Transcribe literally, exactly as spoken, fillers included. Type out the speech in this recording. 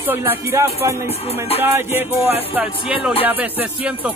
Soy la jirafa en la instrumental, llego hasta el cielo y a veces siento.